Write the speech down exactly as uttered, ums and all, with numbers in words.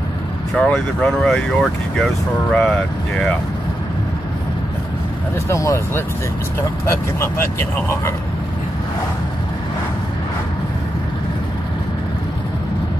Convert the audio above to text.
Charlie the Runaway Yorkie goes for a ride. Yeah. I just don't want his lipstick to start poking my fucking arm.